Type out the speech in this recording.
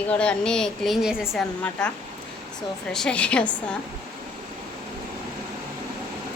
కూడా అన్నీ క్లీన్ చేసేసాను అనమాట. సో ఫ్రెష్ అయ్యి వస్తా.